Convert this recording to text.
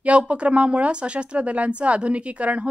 या उपक्रमामुळे सशस्त्र दलांचं आधुनिकीकरण.